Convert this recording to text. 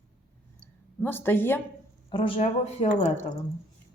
Воно стає рожево-фіолетовим.